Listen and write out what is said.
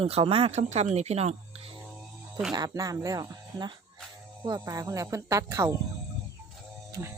เขามาค่ำๆนี่พี่น้อง เพิ่งอาบน้ำแล้วนะ คั่วปลาคนแล้วเพิ่นตัดเข่า